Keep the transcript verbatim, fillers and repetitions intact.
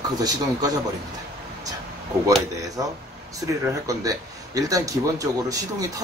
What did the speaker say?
그래서 시동이 꺼져 버립니다. 자, 그거에 대해서 수리를 할 건데, 일단 기본적으로 시동이 터